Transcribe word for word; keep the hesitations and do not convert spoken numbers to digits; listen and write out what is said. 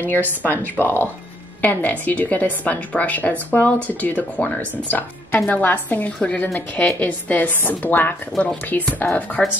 And your sponge ball. And this, you do get a sponge brush as well to do the corners and stuff. And the last thing included in the kit is this black little piece of cardstock.